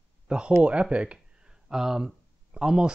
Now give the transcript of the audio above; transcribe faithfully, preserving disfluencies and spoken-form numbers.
The whole epic, um, almost.